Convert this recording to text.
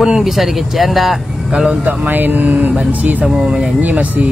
Pun bisa dikecekan dak, kalau untuk main bansi samo manyanyi masih.